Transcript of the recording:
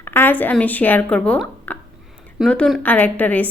আজ আমি শেয়ার করব নতুন আর একটা রেসিপি।